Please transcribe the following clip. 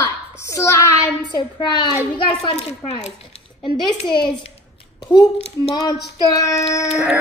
Slime surprise. We got a slime surprise. And this is Poop Monster.